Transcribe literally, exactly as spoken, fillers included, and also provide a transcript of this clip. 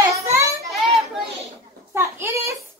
Listen carefully. 자, it is.